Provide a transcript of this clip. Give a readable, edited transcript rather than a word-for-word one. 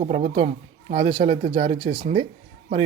ప్రభుత్వం ఆదేశాలు అయితే జారీ చేసింది. మరి.